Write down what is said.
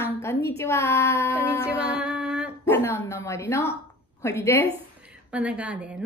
こんにちは。こんにちは。カノンの森の堀です。マナガーデン。